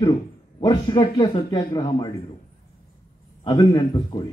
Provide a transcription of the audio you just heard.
ವರ್ಷಗಟ್ಟಲೆ ಸತ್ಯಾಗ್ರಹ ಮಾಡಿದರು. ಅದನ್ನು ನೆನಪಿಸ್ಕೊಳ್ಳಿ.